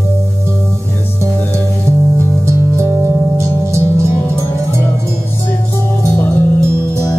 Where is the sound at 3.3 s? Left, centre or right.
Right.